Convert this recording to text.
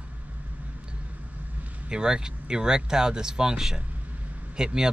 Erectile dysfunction. Hit me up.